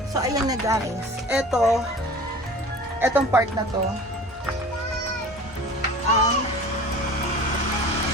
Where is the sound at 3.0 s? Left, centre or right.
Centre.